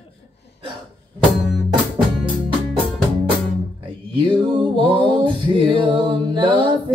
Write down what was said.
You won't feel nothing.